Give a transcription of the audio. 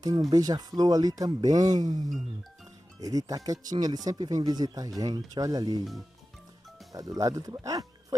Tem um beija-flor ali também. Ele tá quietinho, ele sempre vem visitar a gente. Olha ali. Tá do lado do... Ah, foi.